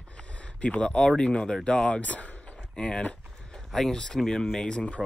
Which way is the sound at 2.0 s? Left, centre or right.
Left.